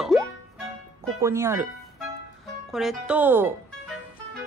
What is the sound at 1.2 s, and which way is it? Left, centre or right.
Speech, centre.